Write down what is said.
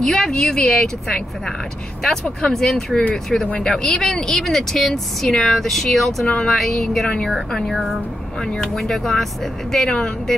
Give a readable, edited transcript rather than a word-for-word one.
You have UVA to thank for that. That's what comes in through the window. Even the tints, you know, the shields and all that you can get on your window glass, they don't